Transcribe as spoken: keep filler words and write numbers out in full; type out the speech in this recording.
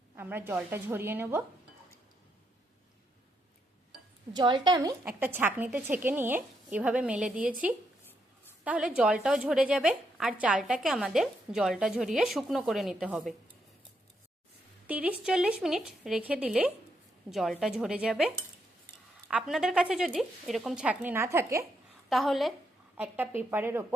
আমরা জলটা ঝরিয়ে নেব। জলটা আমি একটা ছাঁকনিতে ছেঁকে নিয়ে এভাবে মেলে দিয়েছি, তাহলে জলটাও ঝরে যাবে। আর চালটাকে আমাদের জলটা ঝরিয়ে শুকনো করে নিতে হবে। তিরিশ চল্লিশ মিনিট রেখে দিলেই জলটা ঝরে যাবে। আপনাদের কাছে যদি এরকম ছাঁকনি না থাকে তাহলে একটা পেপারের ওপর।